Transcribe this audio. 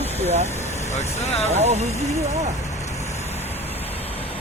Ya. Baksana abi. Aa, hızlı gidiyor ha.